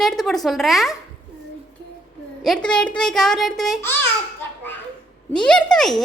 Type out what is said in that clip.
எடுத்து போட சொல்கிறேன். எடுத்து வை, எடுத்து வை, கவரில் எடுத்து வை. நீ எடுத்து வை.